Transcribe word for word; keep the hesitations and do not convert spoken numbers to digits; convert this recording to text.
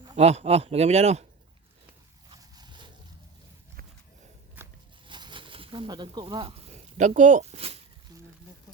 Oh, oh, lagay mo dyan oh. Saan ba dagko ba? Dagko.